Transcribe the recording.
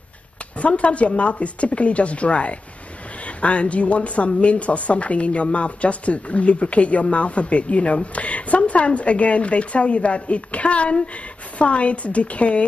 Sometimes your mouth is typically just dry and you want some mint or something in your mouth just to lubricate your mouth a bit, you know. Sometimes, again, they tell you that it can fight decay.